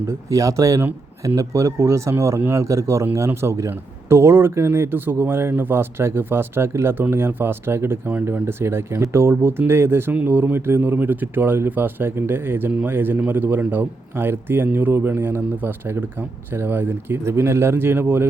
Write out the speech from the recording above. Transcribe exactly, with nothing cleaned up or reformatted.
യാത്ര ചെയ്യാനും എന്നെപ്പോലെ കൂടുതൽ സമയം ഉറങ്ങുന്ന ആൾക്കാർക്ക് ഉറങ്ങാനും സൗകര്യമാണ്. ടോൾ കൊടുക്കുന്നതിന് ഏറ്റവും സുഖമായാണ് fast track. Fast track ഇല്ലാത്തതുകൊണ്ട് ഞാൻ ഫാസ്റ്റ് ട്രാക്ക് എടുക്കാൻ വേണ്ടി വണ്ടി സൈഡാക്കിയാണ്. ഈ ടോൾ ബൂത്തിന്റെ ഏകദേശം നൂറ് മീറ്റർ ഇരുന്നൂറ് മീറ്റർ ചുറ്റളവിൽ ഫാസ്റ്റ് ട്രാക്കിന്റെ ഏജന്റ് ഏജന്റുമാർ ഇതുപോലെ ഉണ്ടാവും. ആയിരത്തി അഞ്ഞൂറ് രൂപയാണ് ഞാൻ അന്ന് ഫാസ്റ്റ് ട്രാക്ക് എടുക്കാൻ ചിലവായത് എനിക്ക്. ഇത് പിന്നെ എല്ലാവരും ചെയ്യുന്ന പോലെ.